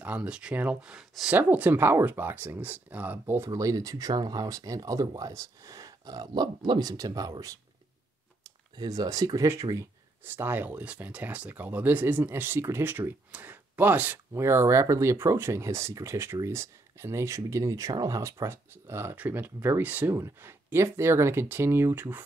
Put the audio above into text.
On this channel. Several Tim Powers boxings, both related to Charnelhouse and otherwise. Love me some Tim Powers. His Secret History style is fantastic, although this isn't a Secret History. But we are rapidly approaching his Secret Histories, and they should be getting the Charnel House treatment very soon, if they are going to continue to